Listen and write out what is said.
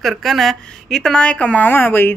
करके न इतना ही कमावा है भाई।